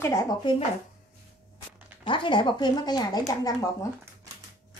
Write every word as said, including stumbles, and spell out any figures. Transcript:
Cái để bột thêm mới được. Đó, thấy để bột thêm đó cả nhà, để trăm gram bột nữa.